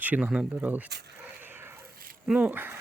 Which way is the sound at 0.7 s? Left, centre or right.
Right.